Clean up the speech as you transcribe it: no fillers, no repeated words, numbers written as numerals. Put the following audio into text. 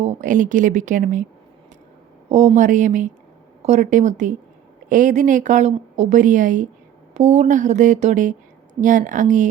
എനിക്ക് ലഭിക്കണമേ. ഓ മറിയമേ, കൊരട്ടിമുത്തി, ഏതിനേക്കാളും ഉപരിയായി പൂർണ്ണ ഹൃദയത്തോടെ ഞാൻ അങ്ങയെ.